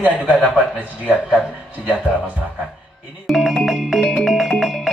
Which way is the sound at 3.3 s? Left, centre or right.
Centre.